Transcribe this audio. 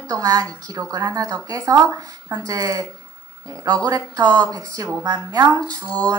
동안 이 기록을 하나 더 깨서 현재 러브레터 115만 명, 주온.